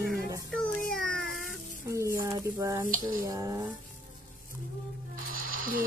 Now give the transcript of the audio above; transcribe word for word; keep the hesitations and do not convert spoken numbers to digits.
Udah. Iya, dibantu ya.